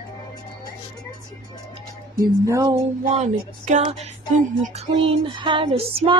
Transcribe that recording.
You know, wanna go in the clean, had a smile.